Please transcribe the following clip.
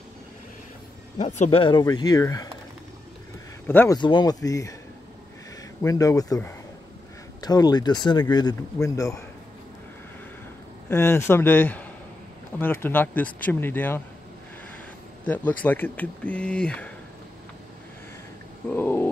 Not so bad over here. But that was the one with the window with the totally disintegrated window. And someday I might have to knock this chimney down. That looks like it could be, oh,